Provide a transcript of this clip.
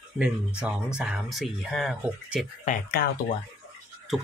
1 2 3 4 5 6 7 8 9 ตัว ถูก